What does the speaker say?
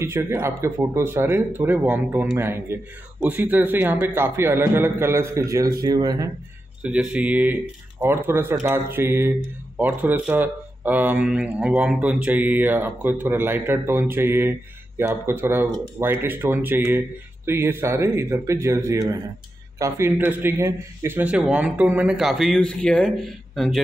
खींचोगे आपके फ़ोटो सारे थोड़े वार्म टोन में आएंगे। उसी तरह से यहाँ पे काफ़ी अलग अलग कलर्स के जेल्स दिए हुए हैं। तो जैसे ये और थोड़ा सा डार्क चाहिए, और थोड़ा सा वार्म टोन चाहिए, या आपको थोड़ा लाइटर टोन चाहिए, या आपको थोड़ा वाइटिश टोन चाहिए, तो ये सारे इधर पे जेल्स दिए हुए हैं। काफ़ी इंटरेस्टिंग है। इसमें से वार्म टोन मैंने काफ़ी यूज़ किया है।